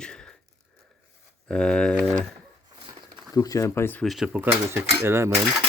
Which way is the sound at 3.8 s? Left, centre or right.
Left.